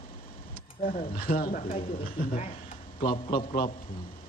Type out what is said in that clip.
มาใกล้จุดกินได้ กรอบกรอบกรอบ